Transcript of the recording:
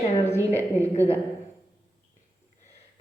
എനർജിയിൽ നിൽക്കുക.